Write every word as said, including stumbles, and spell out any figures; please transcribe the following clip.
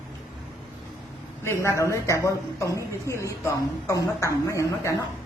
เร่งรัดเอาเลยจ้ะบ่ตรงนี้วิธีรีตองตรงมาต่ำมาอย่างเนาะจ้ะเนาะ